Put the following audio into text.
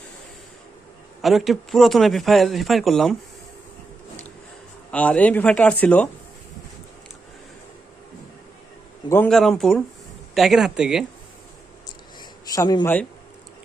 আরও একটি পুরাতন এমপ্লিফায়ার রিফায়ার করলাম। আর এই এমপ্লিফায়ারটা আসছিল গঙ্গারামপুর ট্যাগের হাত থেকে, শামীম ভাই।